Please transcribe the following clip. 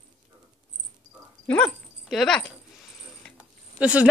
Come on, give it back. This is